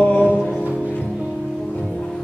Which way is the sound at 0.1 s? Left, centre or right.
Left.